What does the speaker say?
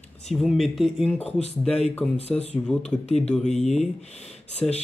Si vous mettez une croûte d'ail comme ça sur votre tête d'oreiller, sachez